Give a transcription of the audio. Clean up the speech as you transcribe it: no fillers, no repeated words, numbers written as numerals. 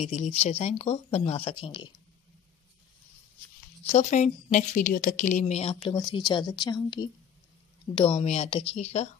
Easily इस design को बनवा सकेंगे। So friend, next video तक के लिए मैं आप लोगों से इजाज़त चाहूँगी। दुआ में याद रखिएगा।